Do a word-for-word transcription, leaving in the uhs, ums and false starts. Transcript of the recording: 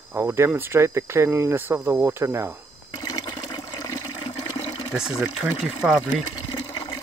I will demonstrate the cleanliness of the water now. This is a twenty-five litre.